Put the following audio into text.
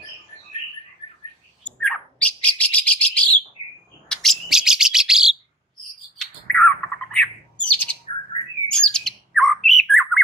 (no speech)